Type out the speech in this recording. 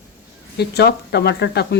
हे चॉप टमाटर टाकून.